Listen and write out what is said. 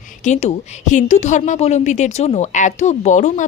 কিন্তু হিন্দু ধর্মাবলম্বীদের জন্য এত বড়।